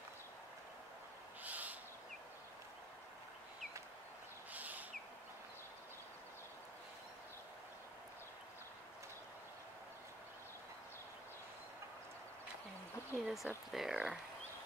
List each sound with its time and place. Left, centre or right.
1.4 s owl: right
4.5 s a sound: right
13.2 s speech: centre